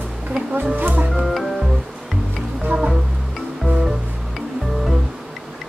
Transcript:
그래, 그거 좀 펴봐. 좀 펴봐.